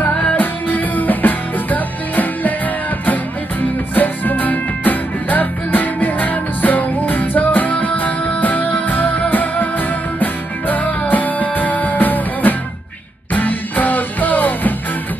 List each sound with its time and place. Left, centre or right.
0.1 s music: left
0.4 s music: left
3.9 s music: left